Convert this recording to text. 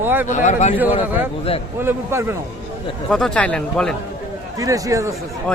কত চাইলেন বলেন? 83,000। ও।